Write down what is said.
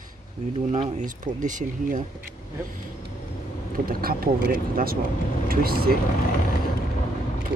What we do now is put this in here. Yep. Put the cap over it because that's what twists it. Put